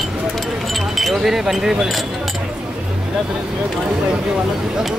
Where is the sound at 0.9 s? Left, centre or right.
Centre.